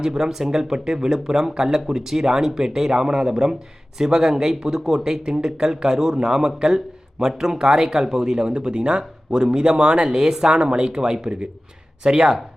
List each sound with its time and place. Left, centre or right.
0.0 s speech: centre